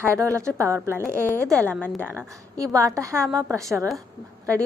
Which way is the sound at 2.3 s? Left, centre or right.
Centre.